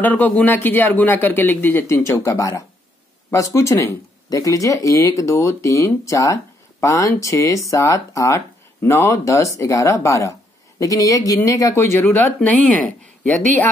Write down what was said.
Order को गुना कीजिए और गुना करके लिख दीजिए 3 चौका 12, बस कुछ नहीं। देख लीजिए 1 2 3 4 5 6 7 8 9 10 11 12। लेकिन ये गिनने का कोई जरूरत नहीं है। यदि आप।